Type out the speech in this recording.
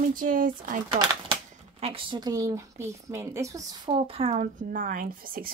Sandwiches, I got extra lean beef mint. This was £4.9 for 6.